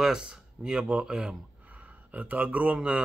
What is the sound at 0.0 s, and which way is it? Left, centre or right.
Speech, centre.